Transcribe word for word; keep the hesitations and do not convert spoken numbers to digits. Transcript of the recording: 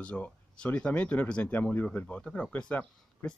Solitamente noi presentiamo un libro per volta, però questa, questa